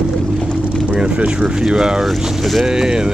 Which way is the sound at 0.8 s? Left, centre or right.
Centre.